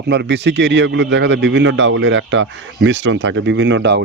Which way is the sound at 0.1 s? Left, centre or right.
Right.